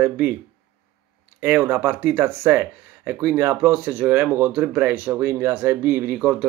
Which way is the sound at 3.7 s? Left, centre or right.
Centre.